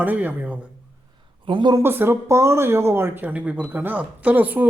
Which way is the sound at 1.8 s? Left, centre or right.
Right.